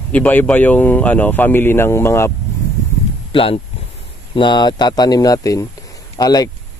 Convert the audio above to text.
Iba-iba yung family ng mga plant na tatanim natin. Like.